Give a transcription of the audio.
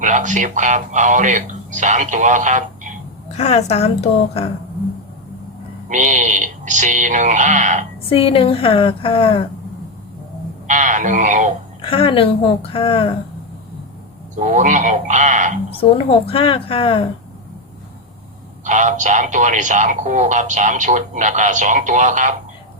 หลักสิบครับ เอาเลขสามตัวครับ ค่ะสามตัวค่ะ มี415 415ค่ะ 516 516ค่ะ 065 065ค่ะ ครับสามตัวนี่สามคู่ครับสามชุดนะครับสองตัวครับ